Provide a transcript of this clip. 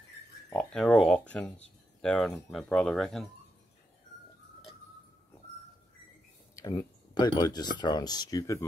Oh, they're all auctions, Darren, my brother, reckon. And people are just throwing stupid